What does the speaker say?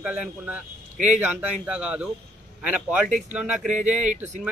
కళ్యాణ్కున్న craze అంతా ఇంత కాదు. ఆయన పాలిటిక్స్లో ఉన్న క్రేజే ఇటు సినిమా.